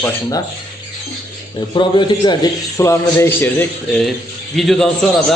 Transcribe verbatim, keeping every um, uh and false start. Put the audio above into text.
Başında. E, probiyotik verdik. Sularını değiştirdik. E, videodan sonra da